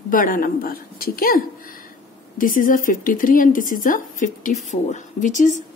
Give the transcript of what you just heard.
बड़ा number, ठीक है। This is a 53 and this is a 54, which is